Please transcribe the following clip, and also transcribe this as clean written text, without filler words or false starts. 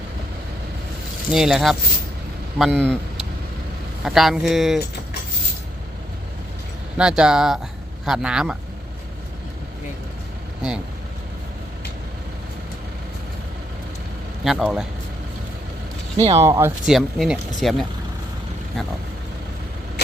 นี่แหละครับ มันอาการคือ น่าจะขาดน้ำอ่ะ แห้ง งัดออกเลย นี่เอาเสียมนี่เนี่ยเสียมเนี่ย งัดออก